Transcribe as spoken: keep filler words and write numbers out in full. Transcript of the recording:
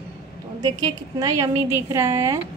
तो देखिए कितना यमी दिख रहा है।